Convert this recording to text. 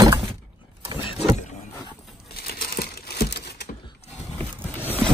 That's a good one.